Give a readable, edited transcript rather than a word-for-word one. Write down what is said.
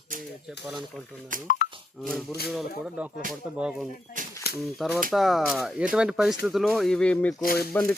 చెప్పాలనుకుంటున్నాను. మన బురుజులు కూడా డొంకలు కొడితే బాగుంది. తర్వాత ఎటువంటి పరిస్థితులు ఇవి మీకు ఇబ్బంది?